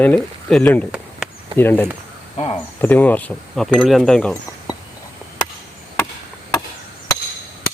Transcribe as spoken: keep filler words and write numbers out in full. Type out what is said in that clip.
അതിന് എല്ലുണ്ട്, ഈ രണ്ടെല്ല്. ആ. മുപ്പത്തിമൂന്ന് വർഷം. അപ്പം ഇതിനുള്ളിൽ എന്തായാലും കാണും.